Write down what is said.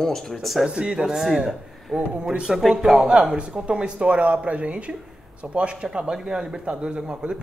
Monstro, etc. Torcida, né? O Muricy contou, o Muricy contou uma história lá pra gente. São Paulo acho que tinha acabado de ganhar a Libertadores, alguma coisa.